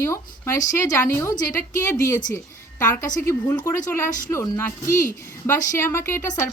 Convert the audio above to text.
মানে সে জানিও যে এটা কে দিয়েছে, তার কাছে কি ভুল করে চলে আসলো না কি, বা সে আমাকে এটা।